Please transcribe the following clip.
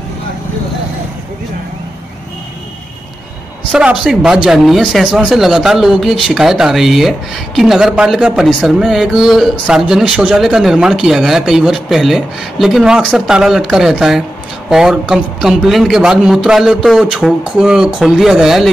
Sir, आपसे एक बात जाननी है। सहसवान से लगातार लोगों की एक शिकायत आ रही है कि नगर पालिका परिसर में एक सार्वजनिक शौचालय का निर्माण किया गया कई वर्ष पहले, लेकिन वहाँ अक्सर ताला लटका रहता है और कंप्लेंट के बाद मूत्रालय तो खोल दिया गया।